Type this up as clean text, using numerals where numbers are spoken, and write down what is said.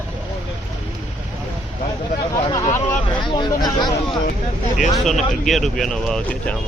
1311 રૂપિયાનો ભાવ છે. આમાં.